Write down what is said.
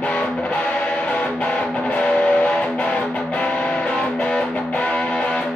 (no speech)